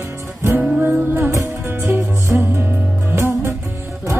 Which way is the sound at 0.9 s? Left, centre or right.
Right.